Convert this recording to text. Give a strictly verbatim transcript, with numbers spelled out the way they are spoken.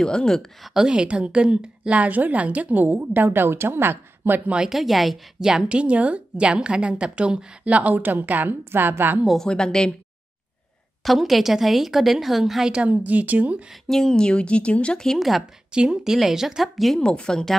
Ở ngực, ở hệ thần kinh là rối loạn giấc ngủ, đau đầu chóng mặt, mệt mỏi kéo dài, giảm trí nhớ, giảm khả năng tập trung, lo âu trầm cảm và vã mồ hôi ban đêm. Thống kê cho thấy có đến hơn hai trăm di chứng, nhưng nhiều di chứng rất hiếm gặp, chiếm tỷ lệ rất thấp dưới một phần trăm.